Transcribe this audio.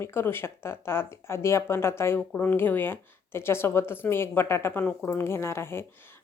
करू शकता. तर आधी आपण रताळी उकडून घेऊया. त्याच्यासोबतच मी एक बटाटा पण उकडून घेणार आहे.